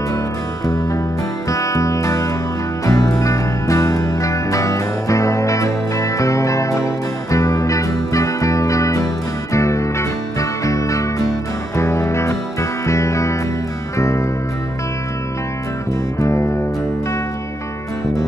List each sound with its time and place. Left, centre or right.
0.7 s music: left
16.2 s music: left